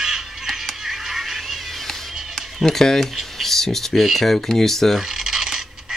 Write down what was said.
Okay, seems to be okay. We can use the